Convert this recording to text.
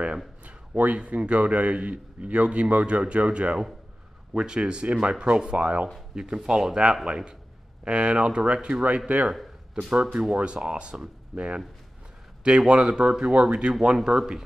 Or you can go to Yogi Mojo Jojo, which is in my profile. You can follow that link, and I'll direct you right there. The Burpee War is awesome, man. Day one of the Burpee War, we do one burpee.